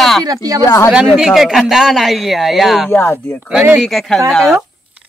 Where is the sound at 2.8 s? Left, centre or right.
Left.